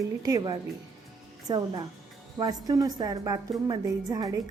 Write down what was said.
ठेवावी. 14. वास्तूनुसार बाथरूममध्ये झाडे.